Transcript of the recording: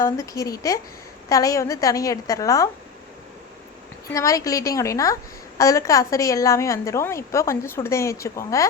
வந்து கீறிட்டு தலையை வந்து தனியாக எடுத்துடலாம். இந்த மாதிரி கிள்ளிட்டிங்க அப்படின்னா அதில் இருக்க அசடு எல்லாமே வந்துடும். இப்போ கொஞ்சம் சுடுதண்ணி வச்சுக்கோங்க.